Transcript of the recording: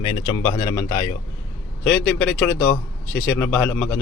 May natsambahan na naman tayo. So yung temperature nito, si sir na bahala mag ano.